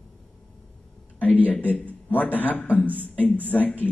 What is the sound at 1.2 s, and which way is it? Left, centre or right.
Speech, left.